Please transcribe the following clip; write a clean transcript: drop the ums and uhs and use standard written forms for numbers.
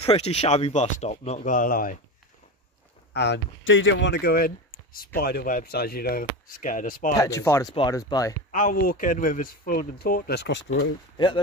Pretty shabby bus stop, not gonna lie. And D didn't want to go in. Spider webs, as you know, scared of spiders. Petrified of spiders, bye. I'll walk in with his phone and torch. Let's cross the road. Yeah.